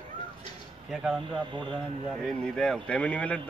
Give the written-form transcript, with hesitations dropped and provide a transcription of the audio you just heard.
क्या कारण जो आप वोट देने नहीं जा रहे? ये नहीं दे, टाइम नहीं मिले।